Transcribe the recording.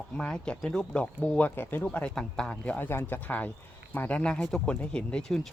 ไม้แกะเป็นรูปดอกบัว แกะเป็นรูปอะไรต่างๆ เดี๋ยวอาจารย์จะถ่ายมาด้านหน้าให้ทุกคนได้เห็นได้ชื่นชม